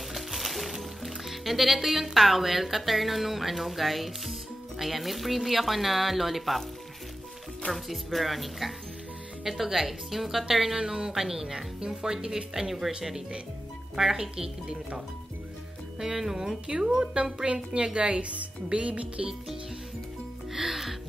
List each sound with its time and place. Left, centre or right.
0.1 s speech: centre
7.7 s speech: centre
16.0 s speech: centre; by 19.2 s right
20.5 s music: centre